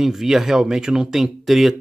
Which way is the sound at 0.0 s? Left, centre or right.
Centre.